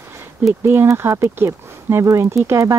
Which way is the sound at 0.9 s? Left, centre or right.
Right.